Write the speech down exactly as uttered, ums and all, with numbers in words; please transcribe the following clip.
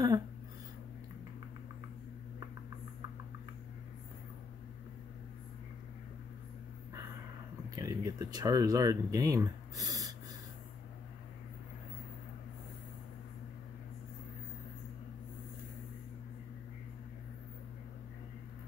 Can't even get the Charizard in game.